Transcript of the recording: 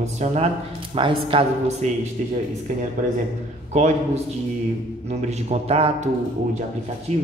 Adicionado, mas caso você esteja escaneando, por exemplo, códigos de números de contato ou de aplicativos.